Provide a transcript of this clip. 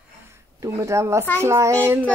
Du mit deinem was Kleines.